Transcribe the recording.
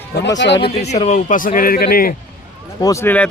धम्म सहलीतील सर्व उपासक या ठिकाणी पोहोचलेले आहेत.